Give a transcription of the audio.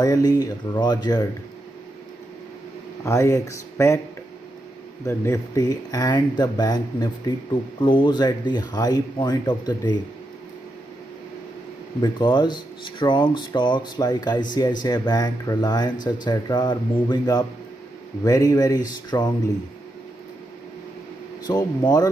Royally rogered. I expect the Nifty and the Banknifty to close at the high point of the day, because strong stocks like ICICI Bank, Reliance, etc. are moving up very, very strongly. So moral